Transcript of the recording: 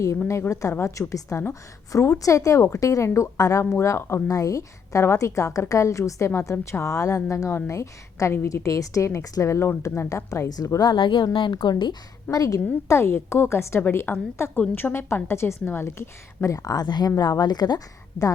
ఏమున్నాయి కూడా తర్వాత చూపిస్తాను. ఫ్రూట్స్ అయితే 1, 2 అరామూర ఉన్నాయి. తర్వాత ఈ కాకరకాయలు చూస్తే మాత్రం చాలా అందంగా ఉన్నాయి. కానీ వీటి టేస్టే నెక్స్ట్ లెవెల్లో ఉంటుందంట. ప్రైజులు కూడా అలాగే ఉన్నాయనుకోండి. మరి ఇంత ఎక్కువ కష్టపడి అంత కొంచెమే పంట చేసిన వాళ్ళకి మరి ఆదాయం రావాలి కదా.